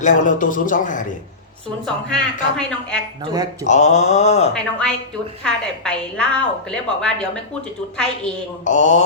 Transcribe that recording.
แล้วตัว025ดิ 025 ก็ให้น้องแอค น้อง จุด แอ๊กจุด อ๋อ ให้น้องไอ้จุดถ้าได้ไปเล่าก็เลยบอกว่าเดี๋ยวแม่ครู่จะจุดไทยเอง อ๋อ